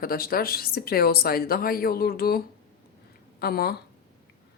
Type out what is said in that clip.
Arkadaşlar, sprey olsaydı daha iyi olurdu. Ama